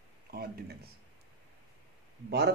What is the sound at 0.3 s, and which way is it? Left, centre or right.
Speech, right.